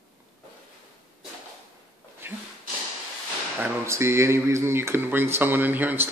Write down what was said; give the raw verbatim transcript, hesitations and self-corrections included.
Okay. I don't see any reason you couldn't bring someone in here and